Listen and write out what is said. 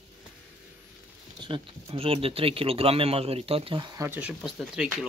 Sunt în jur de 3 kg majoritatea, alții și peste 3 kg.